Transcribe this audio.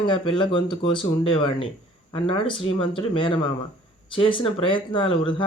పిల్ల గొంతు కోసి ఉండేవాణ్ణి అన్నాడు శ్రీమంతుడి మేనమామ. చేసిన ప్రయత్నాలు వృధా.